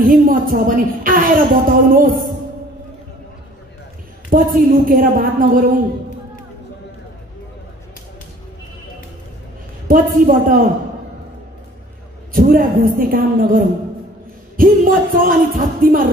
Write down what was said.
हिम्मत छ भने आएर बताउनुहोस्, पछि लुकेर बात नगरौँ, पछिबाट छुरा घोच्ने काम नगरौँ। हिम्मत छ अनि छातीमा।